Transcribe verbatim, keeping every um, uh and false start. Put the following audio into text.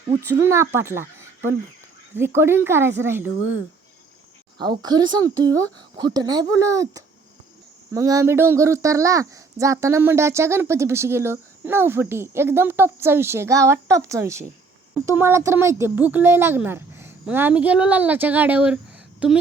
उचलून आपटला, पण रेकॉर्डिंग करायचं राहिलं व. अहो खरं सांगतोय व, खोटं नाही बोलत. मग आम्ही डोंगर उतरला, जाताना मंडळाच्या गणपतीपाशी गेलो. नऊ फुटी एकदम टॉपचा विषय, गावात टॉपचा विषय. तुम्हाला तर माहिती आहे भूक लय लागणार. मग आम्ही गेलो लल्लाच्या गाड्यावर. तुम्ही.